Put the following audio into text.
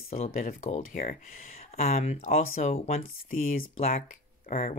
Little bit of gold here. Also, once these black or